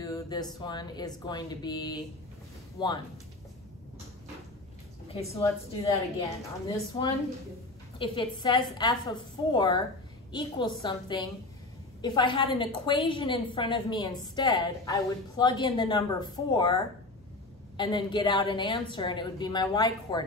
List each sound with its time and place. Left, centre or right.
0.0 s a sound: centre
0.6 s a woman's voice: centre
5.0 s a woman's voice: centre